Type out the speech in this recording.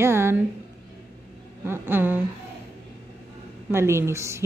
Yan. Malinis.